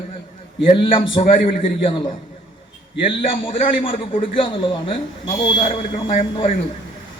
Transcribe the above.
എല്ലാം സ്വകാര്യവൽക്കരിക്കുക എന്നുള്ളതാണ്, എല്ലാം മുതലാളിമാർക്ക് കൊടുക്കുക എന്നുള്ളതാണ് നവ ഉദാരവൽക്കരണ നയം എന്ന് പറയുന്നത്.